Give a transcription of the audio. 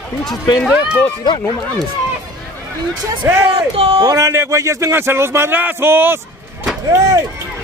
Pinches pendejos, mira, no mames. Pinches jotos. Órale, güeyes, vénganse los madrazos. ¡Ey!